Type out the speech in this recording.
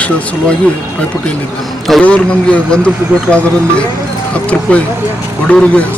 ಸಲುವಾಗಿ ಪೈಪೋಟಿಯಲ್ಲಿದ್ದೇನೆ. ಅವರು ನಮಗೆ 1 ರೂಪಾಯಿ ಕೊಟ್ಟರೆ ಅದರಲ್ಲಿ 10 ರೂಪಾಯಿ ಬಡವರಿಗೆ.